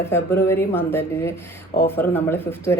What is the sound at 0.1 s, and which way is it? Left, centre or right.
Speech, centre.